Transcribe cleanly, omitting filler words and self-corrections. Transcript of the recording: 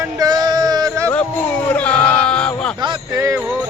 पंढरपुरा जाते हो.